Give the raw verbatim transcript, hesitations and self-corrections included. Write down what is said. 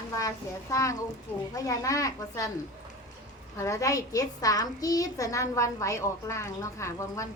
ว่าเสียสร้างองค์ปู่พญานาคว่าซั่น พอเราได้เจ็ดสามกรีดสนั่นวันไหวออกล่างเนาะค่ะวันวัน